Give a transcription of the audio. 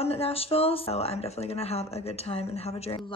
Nashville, so I'm definitely gonna have a good time and have a drink.